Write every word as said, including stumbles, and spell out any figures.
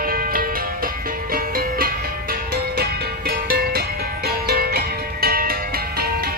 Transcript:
(no speech)